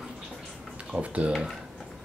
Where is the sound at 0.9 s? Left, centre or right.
Right.